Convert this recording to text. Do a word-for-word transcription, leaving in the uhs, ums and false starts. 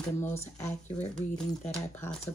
The most accurate reading that I possibly